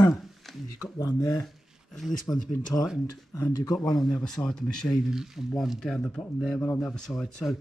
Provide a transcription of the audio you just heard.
You've got one there. This one's been tightened, and you've got one on the other side of the machine and one down the bottom there, one on the other side. So